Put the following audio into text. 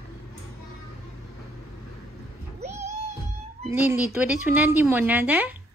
Lili, ¿tú eres una limonada?